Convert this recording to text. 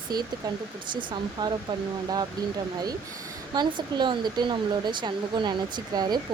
சேர்த்து கண்டுபிடிச்சி சம்ஹாரம் பண்ணுவேன்டா அப்படின்ற மாதிரி மனசுக்குள்ளே வந்துட்டு நம்மளோட சண்முகம் நினச்சிக்கிறாரு.